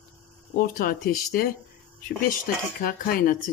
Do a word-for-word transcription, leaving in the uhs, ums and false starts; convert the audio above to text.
Orta ateşte şu beş dakika kaynatacağım.